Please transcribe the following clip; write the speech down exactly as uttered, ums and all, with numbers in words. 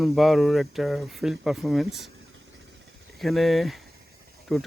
বারোর একটা field performance. এখানে।